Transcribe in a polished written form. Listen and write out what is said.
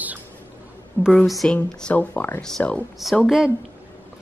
Bruising so far. So, so good.